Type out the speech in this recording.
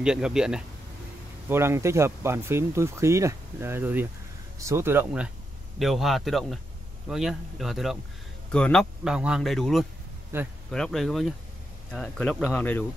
Điện gặp điện này, vô lăng tích hợp bàn phím túi khí này, đây, rồi gì số tự động này, điều hòa tự động này các bác nhé, điều hòa tự động, cửa nóc đàng hoàng đầy đủ luôn. Đây, cửa nóc đây các bác nhé. Đấy, cửa nóc đàng hoàng đầy đủ.